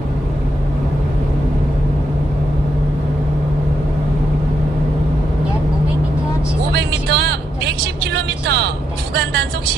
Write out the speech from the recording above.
약 500m 앞 500m 앞 110km 구간 단속.